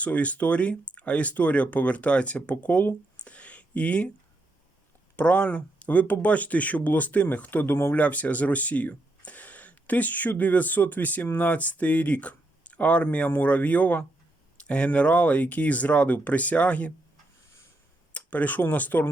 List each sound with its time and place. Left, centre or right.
0.0 s speech: centre
5.1 s speech: centre
8.0 s speech: centre
18.1 s speech: centre